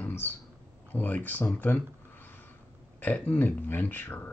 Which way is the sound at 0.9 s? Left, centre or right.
Left.